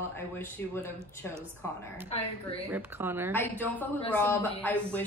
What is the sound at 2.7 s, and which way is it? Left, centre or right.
Speech, centre.